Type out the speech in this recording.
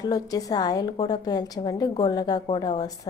వచ్చేసి ఆయిల్ కూడా పీల్చవండి, గుల్లగా కూడా వస్తాయి.